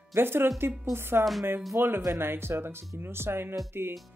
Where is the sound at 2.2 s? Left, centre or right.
Right.